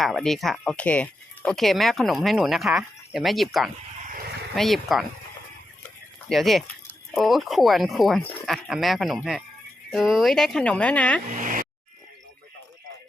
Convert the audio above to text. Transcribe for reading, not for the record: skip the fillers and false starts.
สวัสดีค่ะ โอเค โอเค แม่ขนมให้หนูนะคะ เดี๋ยวแม่หยิบก่อน แม่หยิบก่อน เดี๋ยวสิ โอ้ยควรควรอ่ะแม่ขนมให้เอ้ยได้ขนมแล้วนะ